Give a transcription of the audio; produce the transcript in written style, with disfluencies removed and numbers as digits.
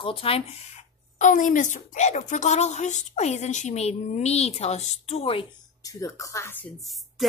Time. Only Miss Ritter forgot all her stories, and she made me tell a story to the class instead.